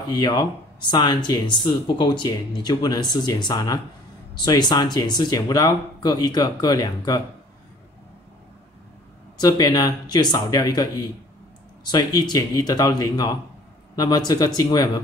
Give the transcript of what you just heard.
1哦，3减4不够减，你就不能4减3啊。所以3减4减不到，各一个，各两个。这边呢就少掉一个1，所以1减1得到0哦。那么这个进位我们。